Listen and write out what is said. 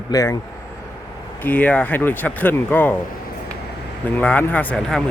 แรง เกียร์ไฮดรอลิก shuttle ก็ 1,550,000